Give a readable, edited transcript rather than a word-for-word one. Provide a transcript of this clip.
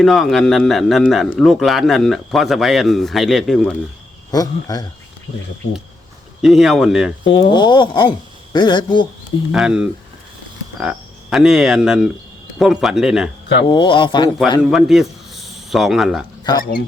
น้องอันลูกหลานอันพ่อสบายอันให้เลขนี่ก่อน เฮ้ยไผอะ ผู้ใดครับปู่ อีเหี่ยวอันเนี่ย โอ้ โอ้ เอ้า เป็นไงปู่ อันนี้อันความฝันได้นะ ครับ โอ้ เอาฝัน ผู้ฝันวันที่ 2 อันล่ะ ครับผม